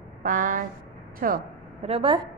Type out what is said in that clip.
5, 6, બરાબર.